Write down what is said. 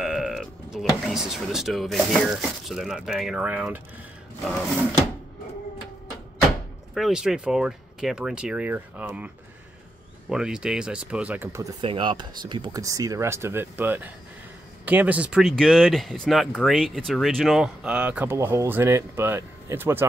The little pieces for the stove in here so they're not banging around. Fairly straightforward camper interior. One of these days I suppose I can put the thing up so people could see the rest of it, but canvas is pretty good. It's not great. It's original. A couple of holes in it, but it's what's